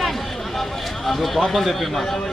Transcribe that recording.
నాకు కోపం తెప్పి.